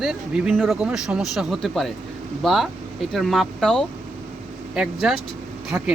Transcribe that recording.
বিভিন্ন রকমের সমস্যা হতে পারে বা এটার মাপটাও অ্যাডজাস্ট থাকে।